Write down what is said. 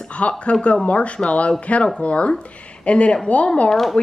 Hot cocoa marshmallow kettle corn. And then at Walmart, we